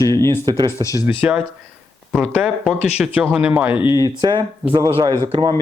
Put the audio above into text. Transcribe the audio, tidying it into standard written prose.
Insta360. Проте поки що цього немає. І це заважає. Зокрема,